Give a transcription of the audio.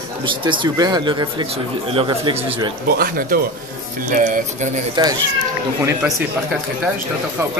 باش تستيو بها le réflexe visuel. Bon, احنا توا في ال dernier étage, donc on est passé par 4 étages. تلقاو.